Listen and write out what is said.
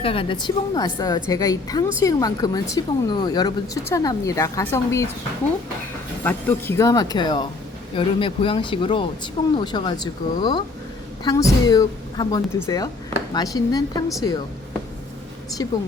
간다. 치복루 왔어요. 제가 이 탕수육만큼은 치복루 여러분 추천합니다. 가성비 좋고 맛도 기가 막혀요. 여름에 보양식으로 치복루 오셔가지고 탕수육 한번 드세요. 맛있는 탕수육 치복루.